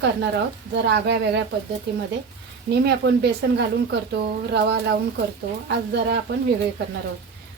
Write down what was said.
करणार आहोत जरा आगळ्या वेगळ्या पद्धतीमध्ये. नेहमी आपण बेसन घालून करतो, रवा लावून करतो, आज जरा आपण वेगळे करणार आहोत.